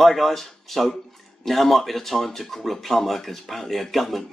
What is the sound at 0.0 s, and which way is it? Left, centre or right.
Speech, centre.